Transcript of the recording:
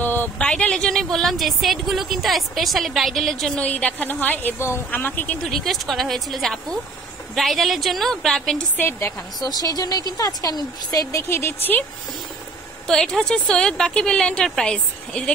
তো ব্রাইডালের জন্যই বললাম যে সেটগুলো কিন্তু স্পেশালি ব্রাইডালের জন্যই দেখানো হয়, এবং আমাকে কিন্তু রিকোয়েস্ট করা হয়েছিল যে আপু ব্রাইডালের জন্য bra panty set দেখান। সো সেই জন্যই কিন্তু আজকে আমি সেট দেখিয়ে দিচ্ছি। তো এটা হচ্ছে সৈয়দ বাকিবিল্লা এন্টারপ্রাইজ। এই যে।